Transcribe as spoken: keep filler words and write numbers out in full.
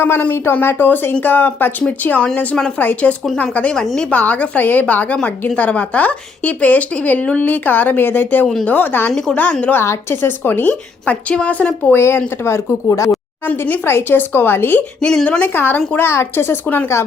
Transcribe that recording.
మనం ఈ టొమాటోస్ ఇంకా పచ్చిమిర్చి, ఆనియన్స్ మనం ఫ్రై చేసుకుంటున్నాం కదా, ఇవన్నీ బాగా ఫ్రై అయ్యి బాగా మగ్గిన తర్వాత ఈ పేస్ట్, ఈ వెల్లుల్లి కారం ఏదైతే ఉందో దాన్ని కూడా అందులో యాడ్ చేసేసుకొని పచ్చివాసన పోయేంతటి వరకు కూడా మనం దీన్ని ఫ్రై చేసుకోవాలి. నేను ఇందులోనే కారం కూడా యాడ్ చేసేసుకున్నాను కాబట్టి.